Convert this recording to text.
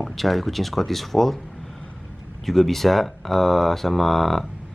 Cari kucing Scottish Fold juga bisa sama.